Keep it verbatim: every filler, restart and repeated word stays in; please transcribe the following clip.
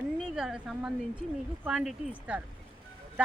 అన్నీ సంబంధించి మీకు క్వాంటిటీ ఇస్తారు.